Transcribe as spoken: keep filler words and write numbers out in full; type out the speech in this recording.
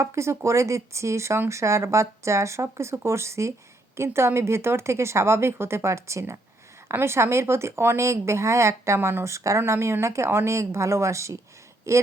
সব কিছু করে দিচ্ছি, সংসার, বাচ্চা সব কিছু করছি, কিন্তু আমি ভেতর থেকে স্বাভাবিক হতে পারছি না। আমি স্বামীর প্রতি অনেক বেহায়া একটা মানুষ, কারণ আমি ওনাকে অনেক ভালোবাসি। এর।